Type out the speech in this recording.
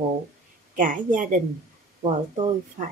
Cả gia đình, vợ tôi phải.